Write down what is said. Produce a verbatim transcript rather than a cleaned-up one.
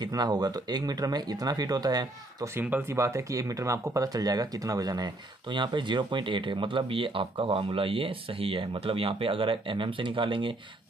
कितना होगा। तो एक मीटर में इतना फीट होता है, तो सिंपल सी बात है कि एक मीटर में आपको पता चल जाएगा कितना वजन है। तो यहाँ पे zero point eight है, मतलब ये आपका फार्मूला ये सही है। मतलब यहाँ पे अगर आप एम एम से निकालेंगे।